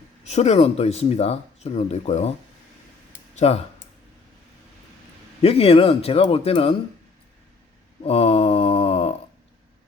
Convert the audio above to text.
수련원도 있습니다. 수련원도 있고요. 자, 여기에는 제가 볼 때는